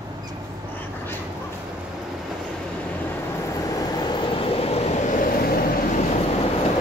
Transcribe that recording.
(no speech)